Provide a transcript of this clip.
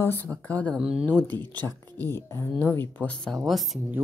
Osoba kao da vam nudi čak i novi posao, osim